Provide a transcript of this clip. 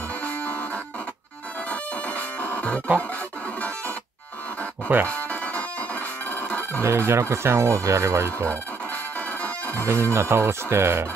ここか？ここや。で、ギャラクシアンウォーズやればいいと。で、みんな倒して。